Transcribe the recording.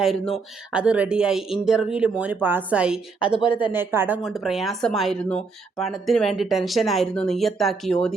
ആയിരുന്നു, അത് റെഡിയായി. ഇന്റർവ്യൂവിൽ മോന് പാസ്സായി. അതുപോലെ തന്നെ കടം കൊണ്ട് പ്രയാസമായിരുന്നു, പണത്തിന് വേണ്ടി ടെൻഷനായിരുന്നു, നിയ്യത്താക്കി ഓതി.